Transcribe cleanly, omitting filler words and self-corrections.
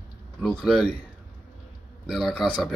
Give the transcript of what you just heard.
Lucrări de la casa pe.